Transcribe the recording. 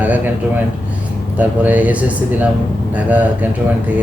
Dhaka cantonment, তারপরে SSC দিলাম Dhaka cantonment থেকে।